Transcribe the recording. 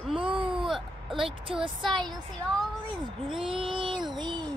Move like to a side, you'll see all these green leaves.